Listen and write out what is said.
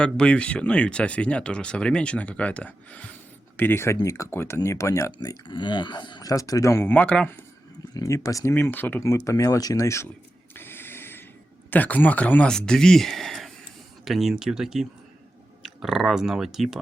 Как бы и все. Ну и вся фигня тоже современщина какая-то. Переходник какой-то непонятный. Сейчас перейдем в макро и поснимем, что тут мы по мелочи нашли. Так, в макро у нас две конинки вот такие разного типа.